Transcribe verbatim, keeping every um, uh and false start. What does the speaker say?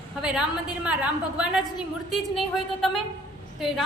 હવે રામ મંદિરમાં રામ ભગવાન જની મૂર્તિ જ નહીં હોય તો તમે તો એ રામ.